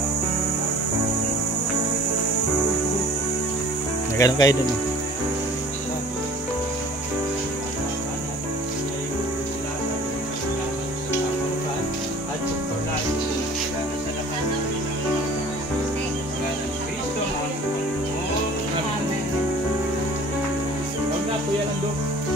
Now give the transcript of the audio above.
Nagano kayo dun, oh. At pagpalain po sa lahat. Kristo ang Panginoon. Huwag na, Kuya Lando.